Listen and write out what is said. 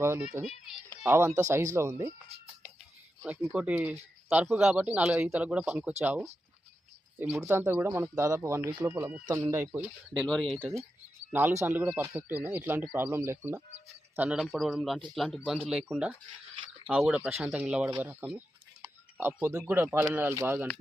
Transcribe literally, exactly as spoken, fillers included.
ఇవ్వగలుగుతుంది. ఆవు అంత సైజులో ఉంది. మనకి ఇంకోటి తరపు కాబట్టి నాలుగు ఈతలకు కూడా పనికొచ్చే ఆవు. ఈ ముడత అంతా కూడా మనకు దాదాపు వన్ వీక్ లోపల మొత్తం నిండా అయిపోయి డెలివరీ అవుతుంది. నాలుగు సన్లు కూడా పర్ఫెక్ట్ ఉన్నాయి. ఎట్లాంటి ప్రాబ్లం లేకుండా, తన్నడం పొడవడం లాంటి ఎట్లాంటి ఇబ్బందులు లేకుండా ఆవు కూడా ప్రశాంతంగా నిలబడే రకమే. ఆ పొదుగు కూడా పాలనరాలు బాగా కనిపిస్తుంది.